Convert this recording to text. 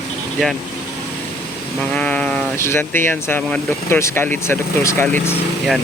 Yan. Mga estudyante yan sa mga Doctors College, sa Doctors College. Yan.